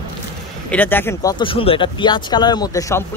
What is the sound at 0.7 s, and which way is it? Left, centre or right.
Speech, centre.